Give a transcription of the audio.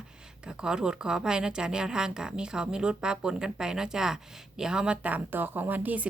ก็ขอโทษขออภัยเนาะจ้าแนวทางกะมีเขามีรุดปะปนกันไปเนาะจ้าเดี๋ยวเรามาตามต่อของวันที่